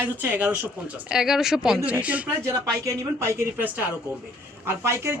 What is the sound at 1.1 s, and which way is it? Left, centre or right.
Speech, centre.